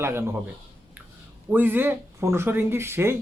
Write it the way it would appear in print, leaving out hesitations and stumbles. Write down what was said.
লাগানো হবে। ওই যে 1500 রিঙ্গিত সেই।